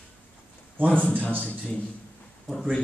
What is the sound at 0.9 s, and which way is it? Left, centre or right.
Speech, left.